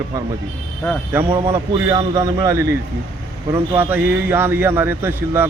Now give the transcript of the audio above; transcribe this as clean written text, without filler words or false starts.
फारमध्ये. त्यामुळं मला पूर्वी अनुदान मिळालेली होती, परंतु आता हे येणारे तहसीलदार.